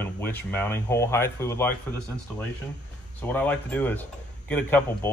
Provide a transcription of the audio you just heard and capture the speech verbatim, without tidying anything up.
Which mounting hole height we would like for this installation. So what I like to do is get a couple bolts.